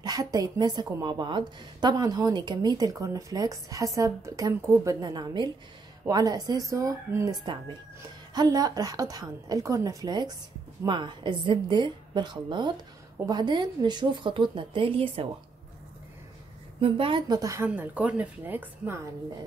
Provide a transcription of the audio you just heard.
لحتى يتماسكوا مع بعض. طبعا هون كمية الكورن فليكس حسب كم كوب بدنا نعمل وعلى أساسه بنستعمل. هلأ رح أطحن الكورن فليكس مع الزبدة بالخلاط وبعدين بنشوف خطوتنا التالية سوا. من بعد ما طحنا الكورن فليكس مع